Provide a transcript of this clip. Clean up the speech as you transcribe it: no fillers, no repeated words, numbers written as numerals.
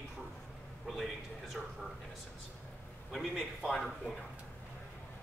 Proof relating to his or her innocence. Let me make a finer point on that.